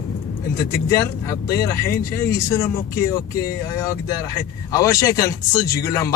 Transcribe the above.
انت تقدر تطير الحين شيء؟ يسلم okay أقدر الحين. أول شيء كان صدق يقول لهم.